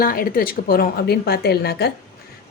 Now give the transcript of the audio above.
எடுத்து வச்சுக்க போகிறோம் அப்படின்னு பார்த்தேன்னாக்கா,